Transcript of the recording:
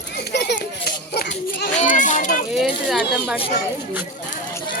ఏంటిది అడ్డం పడతారు?